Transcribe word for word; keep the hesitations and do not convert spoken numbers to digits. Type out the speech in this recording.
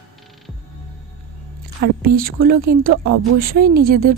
আর পিসগুলো কিন্তু অবশ্যই নিজেদের।